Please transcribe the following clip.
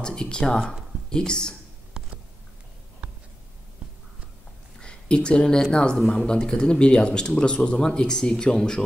2a x. X yerine ne yazdım ben buradan, dikkat edin, 1 yazmıştım. Burası o zaman eksi 2 olmuş oldu.